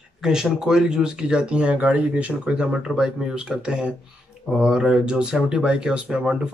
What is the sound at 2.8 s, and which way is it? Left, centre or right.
Speech, centre.